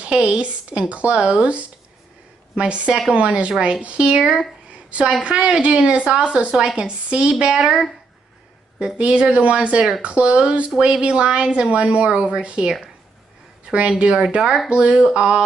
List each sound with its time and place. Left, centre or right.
0.0 s a woman's voice: right
4.1 s speech: centre
4.6 s a sound: right
5.2 s a woman's voice: centre
8.9 s a woman's voice: right
14.7 s a woman's voice: centre